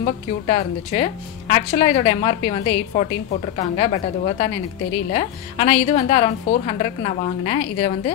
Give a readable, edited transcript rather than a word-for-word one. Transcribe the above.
ரொம்ப க்யூட்டாக இருந்துச்சு. ஆக்சுவலாக இதோட எம்ஆர்பி வந்து 814 போட்டிருக்காங்க. பட் அது ஒர்த்தான்னு எனக்கு தெரியல. ஆனால் இது வந்து அரௌண்ட் 400க்கு நான் வாங்கினேன். இதில் வந்து